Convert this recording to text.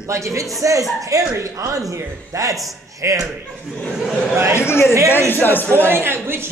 Like, if it says hairy on here, that's hairy. Right? You can get advantage hairy to the point dice for that. at which